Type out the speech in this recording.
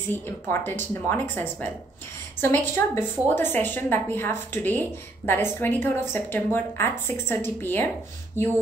Important mnemonics as well. So make sure before the session that we have today, that is 23rd of September at 6:30 p.m., you